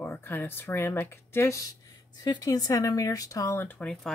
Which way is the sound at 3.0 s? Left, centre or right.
Left.